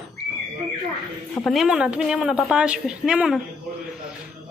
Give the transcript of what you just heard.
পাপা নেমো না, তুমি নেমো না, পাপা আসবে, নেমো না।